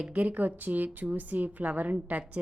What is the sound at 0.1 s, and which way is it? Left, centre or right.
A woman's voice, right.